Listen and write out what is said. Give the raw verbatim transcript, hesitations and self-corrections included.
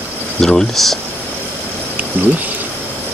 Drulis. Luis.